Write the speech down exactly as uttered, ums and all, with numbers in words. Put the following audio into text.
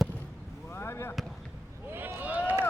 สวยเบียร์